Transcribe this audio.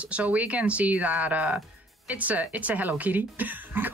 So we can see that it's a Hello Kitty.